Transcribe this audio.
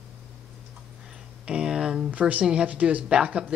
And first thing you have to do is back up the